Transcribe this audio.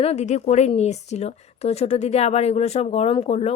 দিদি করে নিয়ে এসেছিলো। তো ছোটো দিদি আবার এগুলো সব গরম করলো।